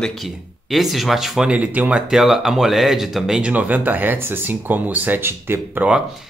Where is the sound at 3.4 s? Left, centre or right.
Right.